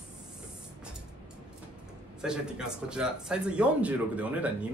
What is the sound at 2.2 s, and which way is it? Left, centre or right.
Speech, centre.